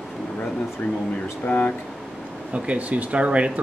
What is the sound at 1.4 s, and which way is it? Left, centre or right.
Speech, left.